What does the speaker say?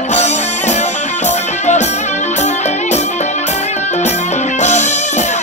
Uptown, funk you up.